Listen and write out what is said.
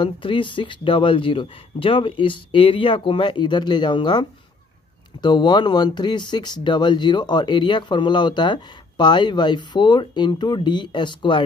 13600। जब इस एरिया को मैं इधर ले जाऊंगा तो 113600 और एरिया का फॉर्मूला होता है pi by 4 into d square.